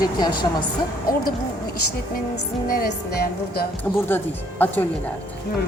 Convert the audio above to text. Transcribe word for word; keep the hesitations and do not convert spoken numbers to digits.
Aşaması. Orada bu, bu işletmenizin neresinde yani burada? Burada değil, atölyelerde.